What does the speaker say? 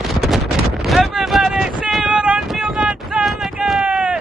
Everybody say we're on Meal Lantern again!